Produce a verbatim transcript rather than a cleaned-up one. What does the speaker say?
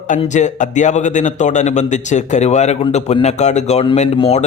അഞ്ച് അധ്യാപക ദിനത്തോടനുബന്ധിച്ച് കരുവാരകുണ്ട് പുന്നക്കാട് ഗവൺമെന്റ് മോഡൽ.